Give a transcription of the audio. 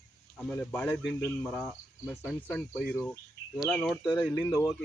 ಆಮೇಲೆ ಬಾಳೆ ದಿಂಡಿನ ಮರ, ಆಮೇಲೆ ಸಣ್ಣ ಸಣ್ಣ ಪೈರು, ಇವೆಲ್ಲ ನೋಡ್ತಾರೆ. ಇಲ್ಲಿಂದ ಹೋಗಿ.